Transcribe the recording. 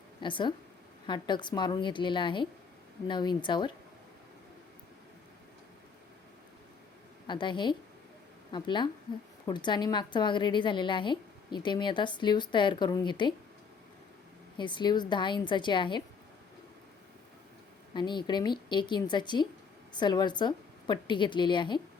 असं हा टक्स मारून घेतलेला आहे 9 इंचावर. आता हे आपला पुढचा आणि मागचा भाग रेडी झालेला आहे. इथे मी आता स्लीव्स तयार करून घेते. हे स्लीव्स 10 इंचाचे आहेत आणि इकडे मी 1 इंचाची सलवारचं पट्टी घेतलेली आहे.